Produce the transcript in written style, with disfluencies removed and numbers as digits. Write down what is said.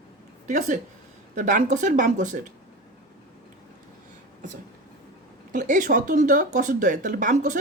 ঠিক আছে? তো ডান কসেট, বাম কসেট। আচ্ছা, তাহলে এই স্বতন্ত্র কসেট দ্বয়ের, তাহলে বাম কসেট।